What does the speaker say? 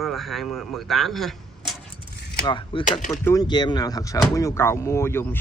Là 20 18 ha. Rồi quý khách cô chú anh chị em nào thật sự có nhu cầu mua dùng.